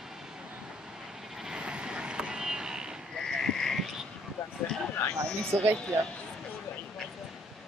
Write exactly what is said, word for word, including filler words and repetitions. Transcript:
Nein, nicht so recht hier.